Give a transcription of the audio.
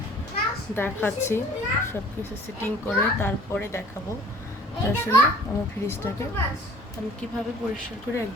দেখাচ্ছি সব কিছু সেটিং করে তারপরে দেখাবো আসলে আমার ফ্রিজটাকে আমি কিভাবে পরিষ্কার করে।